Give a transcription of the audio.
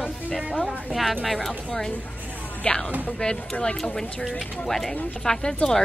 Fit well. We have my Ralph Lauren gown. So good for like a winter wedding. The fact that it's a large